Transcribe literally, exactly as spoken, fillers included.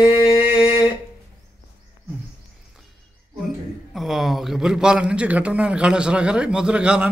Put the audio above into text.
Okay, Burripalem నుంచి ఘట్టమనేని కాళేశ్వరరావు గారి మధుర గానాన్ని.